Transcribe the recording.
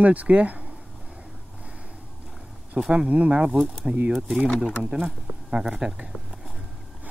அனிமல்ஸ்க்கு. So fame இன்னும் மேலே போகுது. ஐயோ தெரியும் வந்து உட்காந்துட்டுனா நான் கரெக்டாக இருக்கேன்.